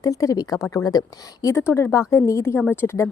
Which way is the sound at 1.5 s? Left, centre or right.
Left.